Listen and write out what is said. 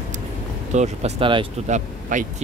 Тоже постараюсь туда пойти.